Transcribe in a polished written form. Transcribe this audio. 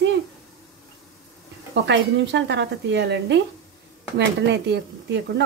ఒక 5 నిమిషాల తర్వాత తీయాలండి, వెంటనే తీయకుండా.